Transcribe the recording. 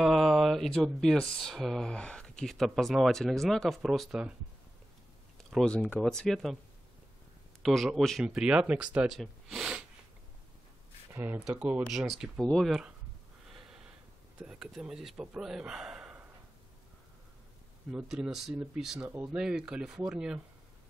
Идет без каких-то познавательных знаков, просто розовенького цвета. Тоже очень приятный, кстати. Такой вот женский пуловер. Так, это мы здесь поправим. Внутри написано Old Navy, Калифорния.